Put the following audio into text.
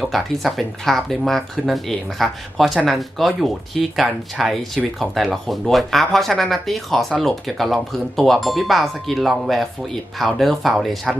โอกาสที่จะเป็นคราบได้มากขึ้นนั่นเองนะคะ เพราะฉะนั้นก็อยู่ที่การใช้ชีวิตของแต่ละคนด้วยเพราะฉะนั้นนัตตี้ขอสรุปเกี่ยวกับรองพื้นตัว Bobbi Brown Skin Long Wear Fluid Powder Foundation.